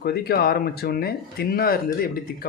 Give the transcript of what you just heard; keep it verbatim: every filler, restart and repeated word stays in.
கொதிக்க ஆரம்பிச்ச உடனே தின்னாக இருந்தது எப்படி திக்காக.